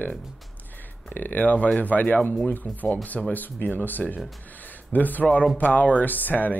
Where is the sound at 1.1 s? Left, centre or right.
Left.